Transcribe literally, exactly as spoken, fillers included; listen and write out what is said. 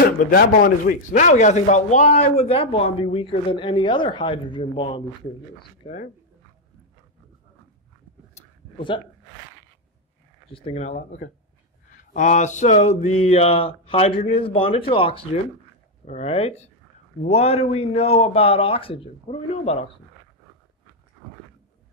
But that bond is weak. So now we gotta think about why would that bond be weaker than any other hydrogen bond between these, okay? What's that? Just thinking out loud? Okay. Uh, so the uh, hydrogen is bonded to oxygen, all right? What do we know about oxygen? What do we know about oxygen?